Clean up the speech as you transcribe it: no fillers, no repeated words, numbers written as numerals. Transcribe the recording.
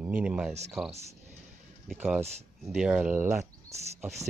Minimize costs, because there are lots of